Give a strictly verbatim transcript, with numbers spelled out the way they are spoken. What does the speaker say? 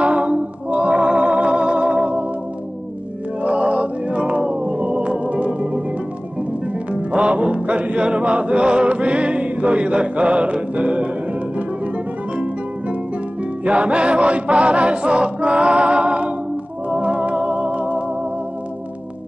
Y adiós, a buscar hierbas de olvido y dejarte. Ya me voy para esos campos.